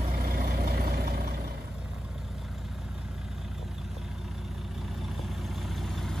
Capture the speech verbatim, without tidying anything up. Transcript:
(no speech)